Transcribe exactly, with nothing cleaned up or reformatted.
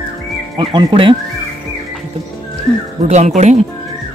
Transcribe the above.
On করে, Bluetooth on করে।